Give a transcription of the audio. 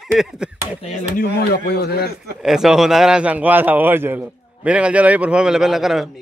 Este ya ni un hoyo ha podido hacer. Eso es una gran sanguada, óyelo. Miren al Yelo ahí, por favor, me le ven la cara.